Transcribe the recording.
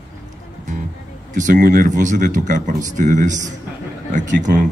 Que estoy muy nervioso de tocar para ustedes aquí con.